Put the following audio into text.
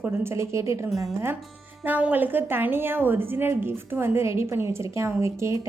கொடுன்னு சொல்லி கேட்டுட்டு இருந்தாங்க. நான் அவங்களுக்கு தனியாக ஒரிஜினல் கிஃப்ட் வந்து ரெடி பண்ணி வச்சுருக்கேன். அவங்க கேட்ட.